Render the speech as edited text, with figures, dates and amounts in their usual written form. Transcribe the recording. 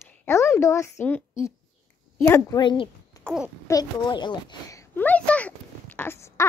Ela andou assim e a Granny pegou ela. Mas a